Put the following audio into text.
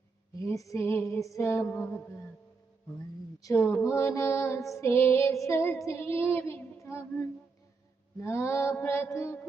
విశేషముగా ఉంచుము నా శేష జీవితం, నా బ్రతుకు.